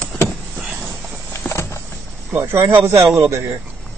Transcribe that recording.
Come on, try and help us out a little bit here.